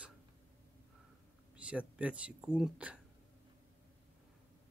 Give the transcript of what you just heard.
55 секунд.